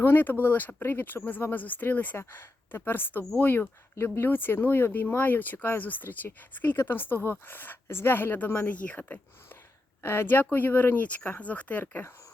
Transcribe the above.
Вони то були лише привід, щоб ми з вами зустрілися тепер з тобою. Люблю, ціную, обіймаю, чекаю зустрічі. Скільки там з того Звягеля до мене їхати? Дякую, Веронічка з Охтирки.